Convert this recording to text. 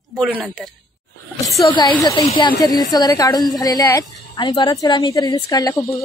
बोलू नंतर. So guys, आता इथे आमच्या रील्स वगैरे काढून झालेले आहेत आणि बराच वेळा आम्ही इथे रील्स काढल्या खूप.